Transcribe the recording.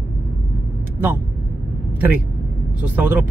No, tre. Sono stato troppo.